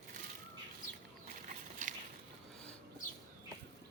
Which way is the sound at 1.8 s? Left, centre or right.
Right.